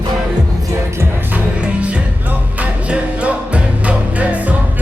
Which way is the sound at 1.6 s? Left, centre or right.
Right.